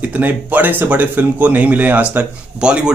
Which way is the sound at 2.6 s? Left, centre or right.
Centre.